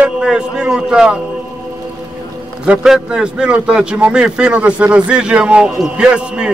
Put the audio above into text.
15 minuta, za 15 minuta ćemo mi fino da se raziđemo u pjesmi.